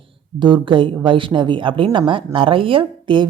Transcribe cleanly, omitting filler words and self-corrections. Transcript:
துர்கை, வைஷ்ணவி அப்படின்னு நம்ம நிறைய தேவி.